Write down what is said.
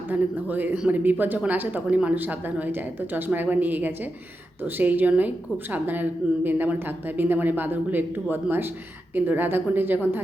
সাবধানে হয়ে, মানে বিপদ যখন আসে তখনই মানুষ সাবধান হয়ে যায়। তো চশমা একবার নিয়ে গেছে, তো সেই জন্যই খুব সাবধানে বৃন্দাবনে থাকতে হয়। বৃন্দাবনের বাঁদরগুলো একটু বদমাশ, কিন্তু রাধাকুণ্ডে যখন থাকি।